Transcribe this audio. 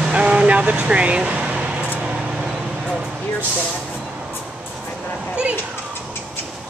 Oh, now the train. Oh, ears back. I'm not happy. Kitty.